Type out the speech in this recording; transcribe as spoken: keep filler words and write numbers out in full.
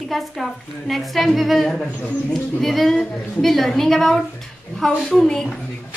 Craft. Next time we will we will be learning about how to make.